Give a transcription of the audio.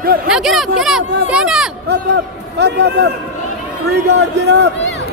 Good. Now get up, get up, stand up. Up, up, up, up, up. Three guard, get up.